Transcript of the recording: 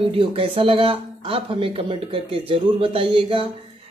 Video कैसा लगा आप हमें कमेंट करके ज़रूर बताइएगा।